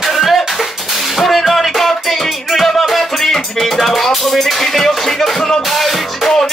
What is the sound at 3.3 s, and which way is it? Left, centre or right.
Music, centre.